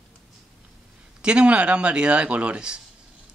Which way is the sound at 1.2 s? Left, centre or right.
Right.